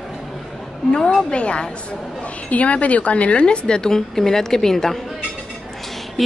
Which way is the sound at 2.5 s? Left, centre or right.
Left.